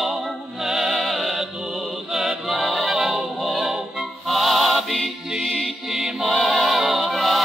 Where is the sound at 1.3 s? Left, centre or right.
Centre.